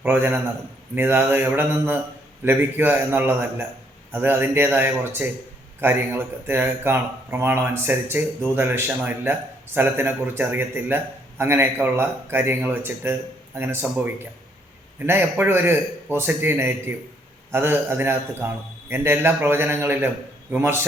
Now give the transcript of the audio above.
പ്രവചനം നടന്നു. ഇനി അത് എവിടെ നിന്ന് ലഭിക്കുക എന്നുള്ളതല്ല, അത് അതിന്റേതായ കുറച്ച് കാര്യങ്ങൾ കാണും. പ്രമാണമനുസരിച്ച് ദൂതലക്ഷണമില്ല, സ്ഥലത്തിനെക്കുറിച്ച് അറിയത്തില്ല, അങ്ങനെയൊക്കെയുള്ള കാര്യങ്ങൾ വെച്ചിട്ട് അങ്ങനെ സംഭവിക്കാം. പിന്നെ എപ്പോഴും ഒരു പോസിറ്റീവ് നെഗറ്റീവ് അത് അതിനകത്ത് കാണും. എന്റെ എല്ലാ പ്രവചനങ്ങളിലും വിമർശനം.